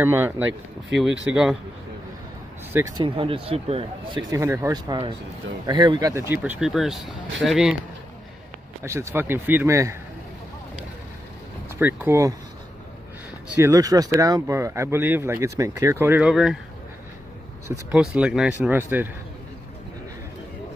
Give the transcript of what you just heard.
Like a few weeks ago. 1600 Super, 1600 horsepower. Right here we got the Jeepers Creepers Chevy. That shit's fucking feed me. It's pretty cool. See, it looks rusted out, but I believe like it's been clear coated over, so it's supposed to look nice and rusted.